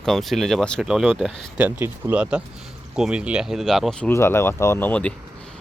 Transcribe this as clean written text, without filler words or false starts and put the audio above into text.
काउन्सिलने ज्या बास्केट लावल्या होत्या त्यांची फुलं आता कोमेजलेली आहेत. गारवा सुरू झाला आहे वातावरणामध्ये.